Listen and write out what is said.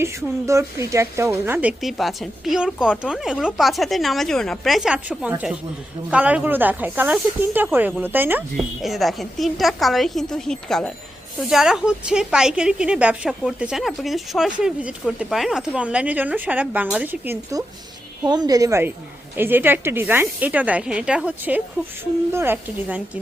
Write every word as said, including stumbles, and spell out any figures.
সুন্দর প্রিট একটা ওড়না দেখতেই পাচ্ছেন, পিওর কটন, এগুলো পাঁচ হাতের নামাজি ওড়না, প্রায় আটশো পঞ্চাশ। কালারগুলো দেখায়, কালার হচ্ছে তিনটা করে এগুলো, তাই না? এই যে দেখেন তিনটা কালারই কিন্তু হিট কালার। তো যারা হচ্ছে পাইকারি কিনে ব্যবসা করতে চান, আপনি কিন্তু সরাসরি ভিজিট করতে পারেন, অথবা অনলাইনের জন্য সারা বাংলাদেশে কিন্তু হোম ডেলিভারি। এই যে এটা একটা ডিজাইন, এটা দেখেন, এটা হচ্ছে খুব সুন্দর একটা ডিজাইন কিন্তু।